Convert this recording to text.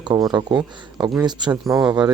Około roku. Ogólnie sprzęt mało awaryjny.